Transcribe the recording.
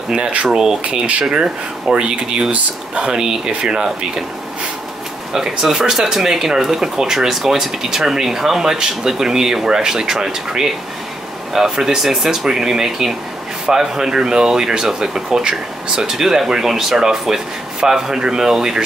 Natural cane sugar, or you could use honey if you're not vegan. Okay, so the first step to making our liquid culture is going to be determining how much liquid media we're actually trying to create. For this instance, we're going to be making 500 milliliters of liquid culture. So to do that, we're going to start off with 500 milliliters.